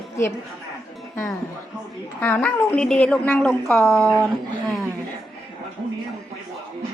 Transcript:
หยิบ นั่งลงดีๆ ลูกนั่งลงก่อน